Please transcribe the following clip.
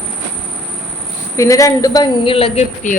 പിന്നെ രണ്ട് ഭംഗിയുള്ള ഗപ്പി.